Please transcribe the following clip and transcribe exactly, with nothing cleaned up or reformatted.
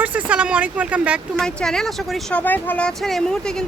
আসসালামু আলাইকুম, welcome back to my channel. আশা করি সবাই ভালো আছেন। এই মুহূর্তে কিন্তু।